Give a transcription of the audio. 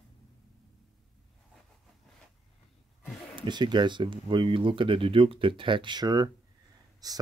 You see, guys, when we look at the duduk, the texture,